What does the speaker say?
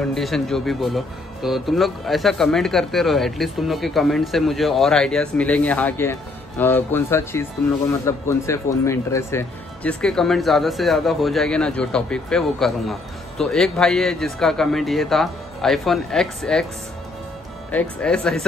Condition जो भी बोलो। तो तुम लोग ऐसा कमेंट करते रहो, एटलीस्ट तुम लोग के कमेंट से मुझे और आइडियाज़ मिलेंगे, हाँ कि कौन सा चीज़ तुम लोगों को मतलब कौन से फ़ोन में इंटरेस्ट है। जिसके कमेंट ज़्यादा से ज़्यादा हो जाएंगे ना जो टॉपिक पे वो करूँगा। तो एक भाई है जिसका कमेंट ये था iPhone XXS ऐसा।